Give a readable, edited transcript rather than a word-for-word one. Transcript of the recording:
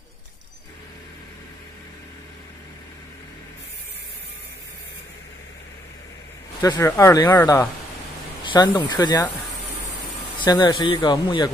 这是202的山洞车间，现在是一个木业。